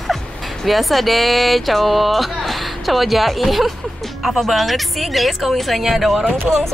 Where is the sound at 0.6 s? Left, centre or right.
Centre.